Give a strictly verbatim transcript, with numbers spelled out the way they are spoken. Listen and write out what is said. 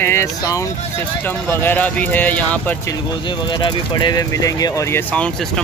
Sound system वगैरह भी है यहाँ पर, चिलगोज़े वगैरह भी पड़े हुए मिलेंगे। और ये साउंड सिस्टम।